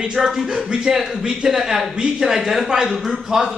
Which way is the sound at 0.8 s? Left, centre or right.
Centre.